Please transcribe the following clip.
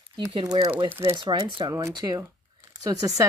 You could wear it with this rhinestone one too. So it's a set.